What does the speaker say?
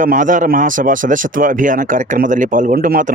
ಮಾದಾರ ಮಹಾಸಭಾ ಸದಸ್ಯತ್ವ ಅಭಿಯಾನ ಕಾರ್ಯಕ್ರಮದಲ್ಲಿ ಪಾಲ್ಗೊಂಡು ಮಾತನಾಡಿದರು.